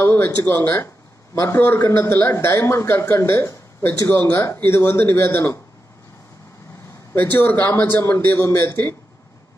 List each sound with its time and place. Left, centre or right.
0.0 s a man's voice: left
7.3 s a man's voice: left